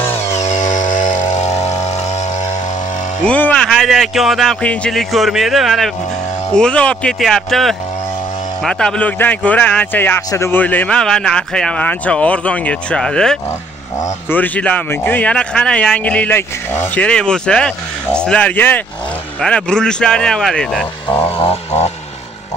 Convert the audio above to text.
Umuman haydayotgan odam qiyinchilik ko'rmaydi. Mana o'zi olib ketyapti. Motoblokdan ko'ra ancha yaxshi deb o'ylayman va narxi ham ancha arzonga tushadi. Ko'rishinglar mumkin. Yana qanday yangiliklar kerak bo'lsa, sizlarga mana burilishlarni ham qaranglar.